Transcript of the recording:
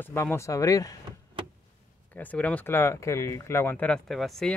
Vamos a abrir. Aseguramos que la guantera esté vacía.